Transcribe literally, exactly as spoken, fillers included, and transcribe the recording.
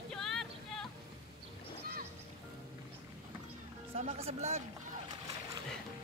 Sama ka sa vlog.